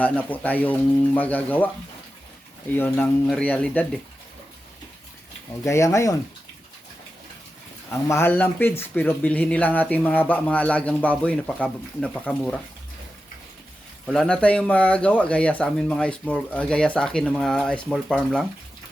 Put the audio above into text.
Na po tayong magagawa. Iyon ang realidad eh. O, gaya ngayon. Ang mahal ng feeds pero bilhin nila ang ating mga alagang baboy, napakamura. Wala na tayong magagawa gaya sa akin ng mga small farm lang.